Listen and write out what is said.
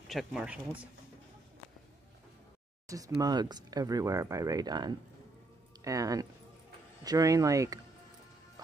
Check Marshalls. Just mugs everywhere by Rae Dunn. And during like